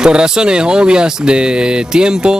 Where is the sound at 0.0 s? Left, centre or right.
Right.